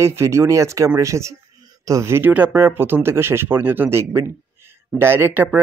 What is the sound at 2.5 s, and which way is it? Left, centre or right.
Speech, right.